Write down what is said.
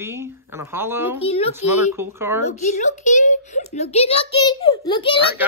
And a holo, looky, and some other cool cards. Looky, looky, looky, looky, looky, looky.